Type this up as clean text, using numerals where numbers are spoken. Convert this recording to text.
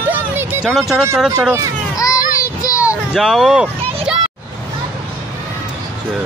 चढ़ो, चढ़ो, चढ़ो, चढ़ो। जाओ।